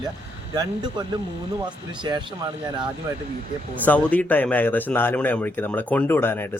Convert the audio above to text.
2 കൊല്ലം 3 മാസത്തിന് ശേഷമാണ് ഞാൻ ആദ്യമായിട്ട് വീട്ടിൽ പോകുന്നത്. സൗദി ടൈം ഏകദേശം 4 മണിയാകുമ്പോഴേക്കും നമ്മളെ കൊണ്ടുവിടാനായിട്ട്.